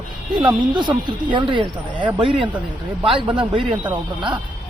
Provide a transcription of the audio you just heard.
ಈ ನಮ್ಮ ಹಿಂದೂ ಸಂಸ್ಕೃತಿ ಏನ್ರಿ ಹೇಳ್ತದೆ? ಬೈರಿ ಅಂತದೇನ್ರಿ? ಬಾಯಿಗೆ ಬಂದಂಗೆ ಬೈರಿ ಅಂತಾರೆ ಒಬ್ರನ್ನ.